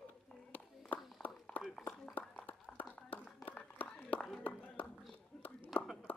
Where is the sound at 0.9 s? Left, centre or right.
Centre.